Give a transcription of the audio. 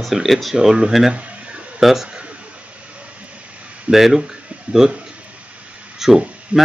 بال H، أقول له هنا task dialog dot show.